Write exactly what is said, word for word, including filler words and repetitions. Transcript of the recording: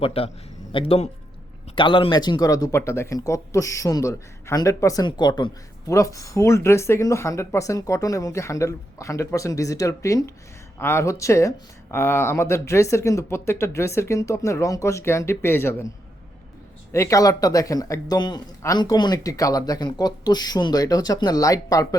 দুপাট্টা একদম colour matching করা দুপাট্টা, দেখেন কত সুন্দর, hundred percent cotton. পুরো ফুল ড্রেসে কিন্তু hundred percent cotton এবং কি hundred hundred percent digital print. আর হচ্ছে আমাদের ড্রেসের কিন্তু প্রত্যেকটা ড্রেসের কিন্তু আপনার রং কস গ্যারান্টি পেয়ে যাবেন। এই কালারটা দেখেন, একদম আনকমন একটি কালার, দেখেন কত সুন্দর। এটা হচ্ছে আপনার লাইট পার্পেল।